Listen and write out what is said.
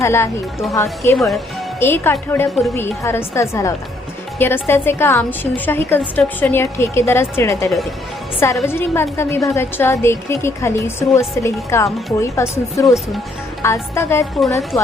झाला आहे तो हा केवळ एक आठवड्यापूर्वी हा रस्ता झाला होता. या रस्त्याचे काम शिवशाही कन्स्ट्रक्शन या ठेकेदारास देण्यात आले होते. सार्वजनिक बांधकाम विभागाच्या देखरेखीखाली सुरू असलेले हे काम होळीपासून सुरू असून आजतागायत पूर्णत्वास.